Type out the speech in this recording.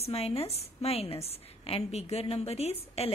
Minus minus and bigger number is.